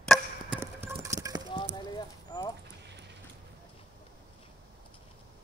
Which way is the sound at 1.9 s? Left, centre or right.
Centre.